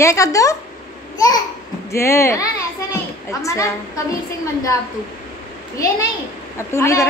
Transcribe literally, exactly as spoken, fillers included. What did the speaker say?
जय कर दो। जय। मनन ऐसे नहीं। अब अच्छा। मनन कबीर सिंह बन जा अब तू। ये नहीं। अब तू नहीं।